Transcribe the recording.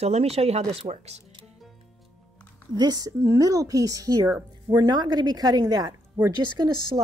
So let me show you how this works. This middle piece here, we're not going to be cutting that. We're just going to slide.